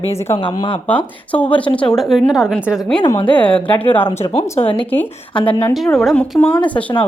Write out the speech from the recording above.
பேசிக்காக அவங்க அம்மா, அப்பா, ஸோ ஒவ்வொரு சின்ன சின்ன இன்னர் ஆர்கன்ஸ் எல்லாத்துக்குமே நம்ம வந்து கிராட்டிடியூட் ஆரம்பிச்சிருப்போம். ஸோ இன்றைக்கி அந்த நன்றியோட முக்கியமான செஷனாக.